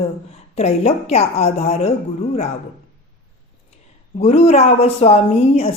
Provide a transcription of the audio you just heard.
त्रैलोक्या Aadhaar Gururao. Gururao Swami.